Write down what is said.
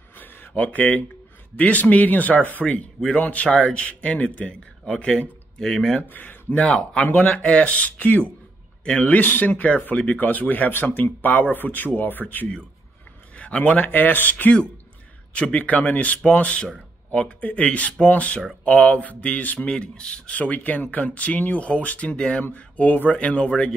Okay? These meetings are free. We don't charge anything. Okay? Amen. Now, I'm going to ask you, and listen carefully because we have something powerful to offer to you. I'm going to ask you to become a sponsor of these meetings so we can continue hosting them over and over again.